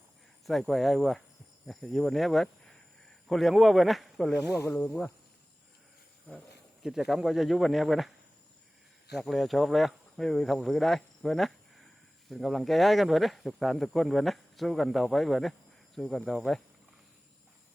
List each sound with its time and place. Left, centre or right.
0.4 s speech: centre
4.5 s speech: left
6.8 s speech: centre
9.1 s speech: centre